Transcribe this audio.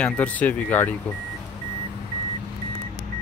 अंदर से भी गाड़ी को।